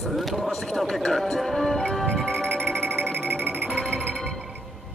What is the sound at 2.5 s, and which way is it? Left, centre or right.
Music, right.